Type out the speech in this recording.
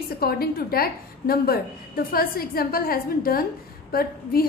According to that number. The first example has been done, but we